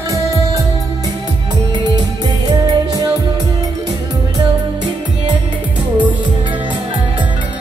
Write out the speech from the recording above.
Miền Tây ơi sông nước Cửu Long dính dáng phù sa.